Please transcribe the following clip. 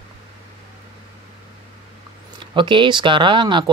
Oke, sekarang aku